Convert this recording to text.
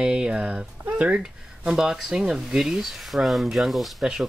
Third unboxing of goodies from Jungle Special.